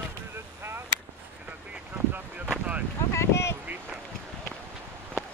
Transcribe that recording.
Through this path, because I think it comes up the other side. Okay. We'll meet you.